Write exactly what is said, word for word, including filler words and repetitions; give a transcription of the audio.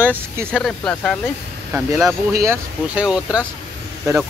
Entonces quise reemplazarle, cambié las bujías, puse otras, pero